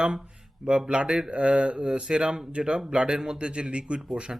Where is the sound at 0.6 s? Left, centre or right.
Right.